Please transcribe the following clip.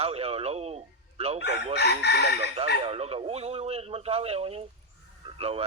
าวแอวเราก็บ่ถึงนั่นดอกสาวแอวเราก็อุ้ยอุ้ยอุ้ยมันสาวแอวยัง เราว่